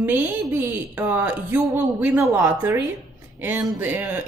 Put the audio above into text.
Maybe you will win a lottery, and